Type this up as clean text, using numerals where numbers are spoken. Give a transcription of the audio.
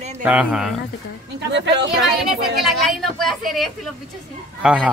Ajá. Imagínense que la Gladys no puede hacer esto y los bichos sí. Ajá.